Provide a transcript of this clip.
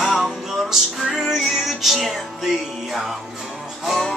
I'm gonna screw you gently. I'm gonna hold.